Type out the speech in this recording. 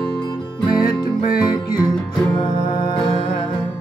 Meant to make you cry.